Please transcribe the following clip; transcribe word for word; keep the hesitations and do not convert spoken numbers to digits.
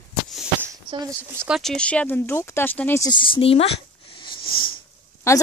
Samo da se preskoči još jedan duk, ta što neće se snima. Ali.